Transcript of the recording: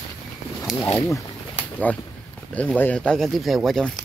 Không ổn rồi. Rồi để mình quay tới cái tiếp theo qua cho.